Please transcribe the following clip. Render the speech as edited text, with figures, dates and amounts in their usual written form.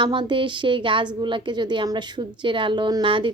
আমাদের সেই গাছগুলাকে যদি আমরা সূর্যের আলো না দিতে